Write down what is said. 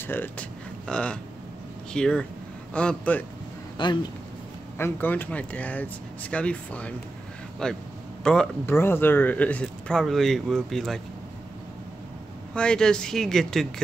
Here, but I'm going to my dad's. It's gonna be fun. My brother probably will be like, why does he get to